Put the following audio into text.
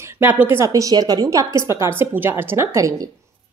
मैं आप लोग के साथ में शेयर कर रही हूँ कि आप किस प्रकार से पूजा अर्चना करेंगे।